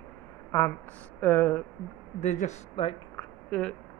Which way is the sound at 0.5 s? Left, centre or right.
Left.